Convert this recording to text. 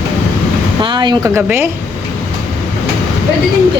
Ah, yung kagabi? Pwede din.